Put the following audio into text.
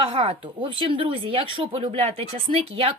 Багато. В общем, друзі, якщо полюбляєте часник, я